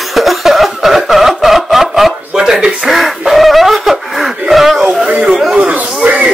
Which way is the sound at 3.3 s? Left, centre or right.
Centre.